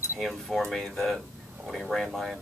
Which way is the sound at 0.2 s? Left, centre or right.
Centre.